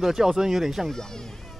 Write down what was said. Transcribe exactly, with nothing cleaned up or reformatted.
的叫声有点像羊。